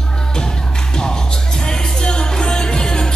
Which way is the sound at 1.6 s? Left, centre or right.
Left.